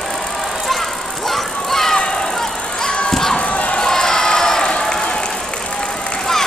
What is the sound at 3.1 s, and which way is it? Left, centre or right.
Crowd, centre.